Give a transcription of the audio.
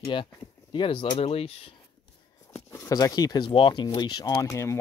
Yeah. You got his leather leash? Because I keep his walking leash on him.